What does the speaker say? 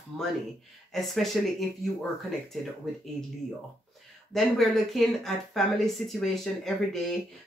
Money, especially if you are connected with a Leo. Then we're looking at family situation every day.